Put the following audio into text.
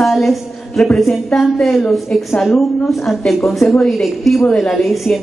Representante de los exalumnos ante el Consejo Directivo de la Ley.